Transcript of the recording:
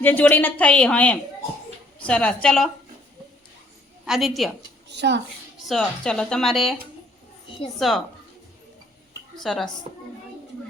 જે જોડી નથી થઈ. હા, એમ. સરસ. ચલો આદિત્ય. સ. સ. ચલો, તમારે સ. સરસ.